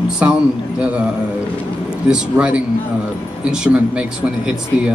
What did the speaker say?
Sound that this writing instrument makes when it hits the